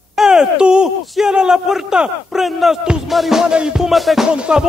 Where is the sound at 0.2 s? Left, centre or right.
Centre.